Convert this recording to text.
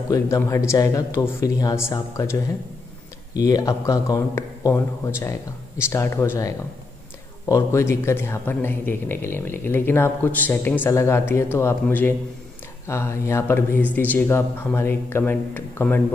आपको एकदम हट जाएगा, तो फिर यहाँ से आपका जो है ये आपका अकाउंट ऑन हो जाएगा, स्टार्ट हो जाएगा और कोई दिक्कत यहाँ पर नहीं देखने के लिए मिलेगी। लेकिन आप कुछ सेटिंग्स अलग आती है तो आप मुझे यहाँ पर भेज दीजिएगा, आप हमारे कमेंट।